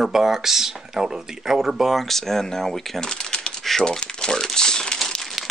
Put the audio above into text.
Box out of the outer box, and now we can show off the parts.